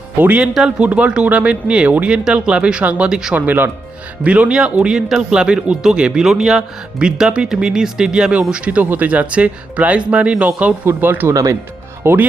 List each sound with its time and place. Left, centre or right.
0.2 s a man's voice: centre
3.3 s a man's voice: right
10.8 s speech: right